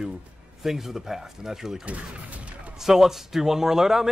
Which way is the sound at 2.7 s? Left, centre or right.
Centre.